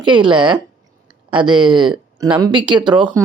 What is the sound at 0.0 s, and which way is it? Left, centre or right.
Speech, right.